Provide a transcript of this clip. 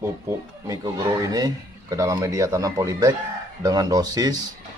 Pupuk Microgrow ini ke dalam media tanam polybag dengan dosis.